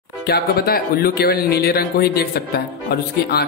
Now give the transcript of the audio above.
क्या आपको पता है उल्लू केवल नीले रंग को ही देख सकता है और उसकी आंख।